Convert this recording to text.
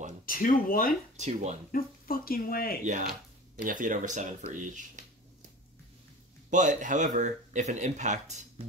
2-1? 2-1. No fucking way. Yeah, and you have to get over 7 for each. But, however, if an impact